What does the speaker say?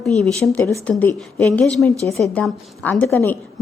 ఈ విషయం తెలుస్తుంది, ఎంగేజ్మెంట్ చేసేద్దాం, అందుకని.